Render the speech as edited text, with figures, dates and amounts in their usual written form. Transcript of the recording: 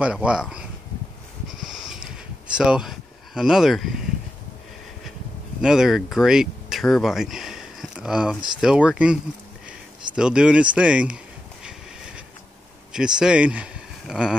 Quite a while. So another great turbine, still working, still doing its thing. Just saying.